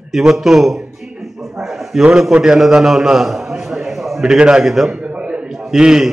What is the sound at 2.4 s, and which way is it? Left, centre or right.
A man's voice, centre.